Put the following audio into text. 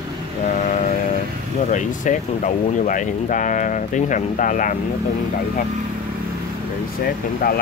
Nó rỉ sét đậu như vậy thì chúng ta tiến hành chúng ta làm nó tương tự thôi. Rỉ sét chúng ta.